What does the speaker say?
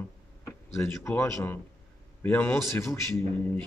Vous avez du courage, hein. Mais il y a un moment, c'est vous qui,